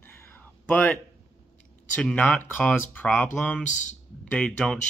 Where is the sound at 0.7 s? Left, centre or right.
Left.